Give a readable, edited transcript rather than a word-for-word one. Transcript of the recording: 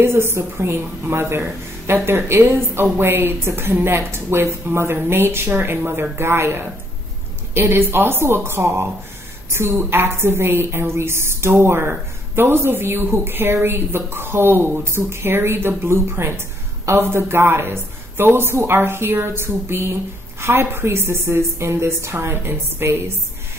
Is a supreme mother, that there is a way to connect with Mother Nature and Mother Gaia. It is also a call to activate and restore those of you who carry the codes, who carry the blueprint of the goddess, those who are here to be high priestesses in this time and space.